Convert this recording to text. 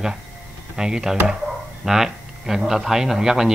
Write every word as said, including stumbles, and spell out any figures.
Hai ký tự rồi. Đấy, rồi chúng ta thấy là rất là nhiều.